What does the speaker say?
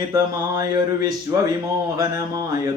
മായൊരു വിശ്വവിമോഹനമായ.